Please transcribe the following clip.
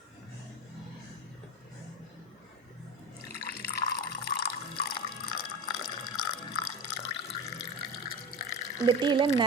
இந்த டீயில்.